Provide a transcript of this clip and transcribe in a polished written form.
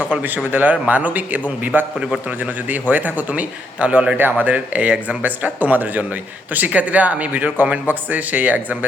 সকল বিশ্ববিদ্যালয়ের মানবিক এবং বিভাগ পরিবর্তনের জন্য যদি হয়ে থাকো তুমি, তাহলে অলরেডি আমাদের এই এক্সাম ব্যাচটা তোমাদের জন্যই। তো শিক্ষার্থীরা, আমি ভিডিওর কমেন্ট বক্সে সেই এক্সাম।